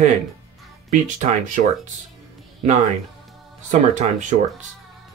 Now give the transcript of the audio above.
10. Beach time shorts. 9. Summertime shorts.